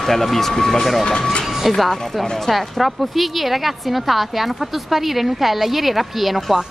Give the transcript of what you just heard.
Nutella biscuit, ma che roba. Esatto, cioè troppo fighi. E ragazzi, notate, hanno fatto sparire Nutella, ieri era pieno qua.